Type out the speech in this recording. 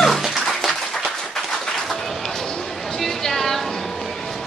Two down.